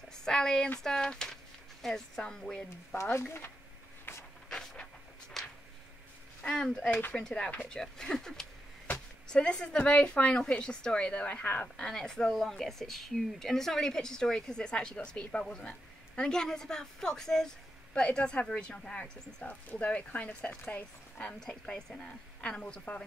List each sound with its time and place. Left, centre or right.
0.1 s a sound: centre
0.8 s speech: centre
3.3 s speech: left
4.1 s a sound: left
4.5 s vehicle: centre
6.4 s speech: centre
11.8 s speech: centre
16.2 s speech: centre; by 21.3 s left
21.4 s speech: centre